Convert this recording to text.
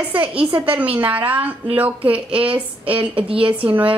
Y se terminarán lo que es el 19